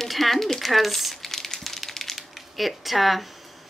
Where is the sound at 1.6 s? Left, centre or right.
Centre.